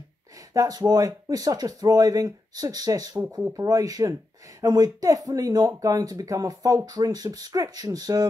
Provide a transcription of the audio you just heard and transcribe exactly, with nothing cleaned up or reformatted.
That's why we're such a thriving, successful corporation. And we're definitely not going to become a faltering subscription service.